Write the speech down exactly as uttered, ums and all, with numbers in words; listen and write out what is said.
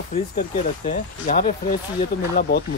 Freeze करके रखते हैं। यहाँ पे फ्रेश चीज़ें तो मिलना बहुत।